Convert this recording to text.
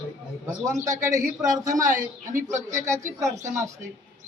भगवंताकडे ही प्रार्थना आहे आणि प्रत्येकाची प्रार्थना असते.